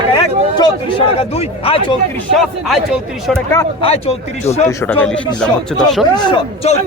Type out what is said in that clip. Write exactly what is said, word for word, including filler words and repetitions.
এক, চৌত্রিশশো টাকা দুই, আয় চৌত্রিশশো, আয় চৌত্রিশশো টাকা, আয় চৌত্রিশশো। চৌত্রিশশো টাকা ইলিশ নিলাম হচ্ছে দর্শক। চৌত্রিশশো।